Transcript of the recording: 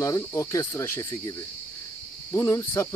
Orkestra şefi gibi. Bunun sapı.